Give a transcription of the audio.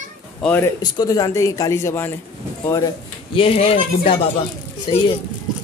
और इसको तो जानते हैं ये काली ज़बान है। और ये है बुड्ढा बाबा, सही है।